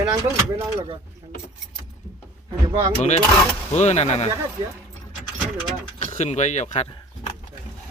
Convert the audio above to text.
นั่งเบิ่ง ไปนั่งแล้วก็ มันจะวาง เบิ่งเด้อ เออ นั่นๆๆ เสีย เสีย มันจะวาง ขึ้นไว้เหยียบคัด